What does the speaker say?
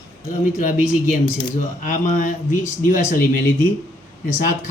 Hello મિત્રો, આ બીજી ગેમ છે. જો આમાં 20 દિવાસળી મેં લીધી ને 7.